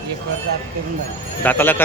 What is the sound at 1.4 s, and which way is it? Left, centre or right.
Speech, centre.